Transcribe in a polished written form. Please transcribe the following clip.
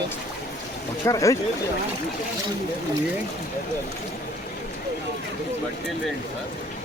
బట్టీలు ఏంటి సార్?